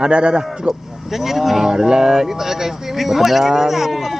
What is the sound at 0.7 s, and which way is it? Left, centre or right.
Speech, right.